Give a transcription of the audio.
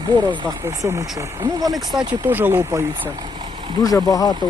Бороздах, по всьому чітко. Ну, вони, кстати, теж лопаються. Дуже багато.